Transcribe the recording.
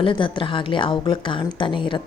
ಹೊಲದ ಹತ್ರ ಆಗಲಿ ಅವುಗಳು ಕಾಣ್ತಾನೆ ಇರುತ್ತೆ.